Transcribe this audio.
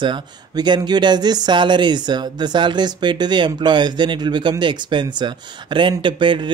We can give it as the salaries. The salaries paid to the employees, then it will become the expense. Rent paid.